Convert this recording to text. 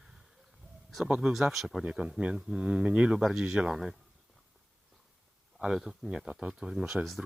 Sopot był zawsze poniekąd mniej lub bardziej zielony. Ale to nie to muszę z